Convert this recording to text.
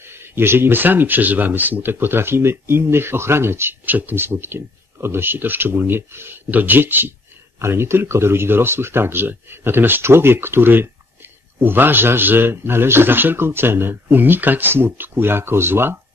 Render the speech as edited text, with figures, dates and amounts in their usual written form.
Jeżeli my sami przeżywamy smutek, potrafimy innych ochraniać przed tym smutkiem. Odnosi się to szczególnie do dzieci, ale nie tylko, do ludzi dorosłych także. Natomiast człowiek, który uważa, że należy za wszelką cenę unikać smutku jako zła,